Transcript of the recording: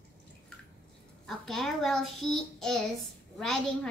Okay, well, she is riding her.